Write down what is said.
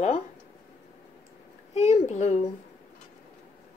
And blue.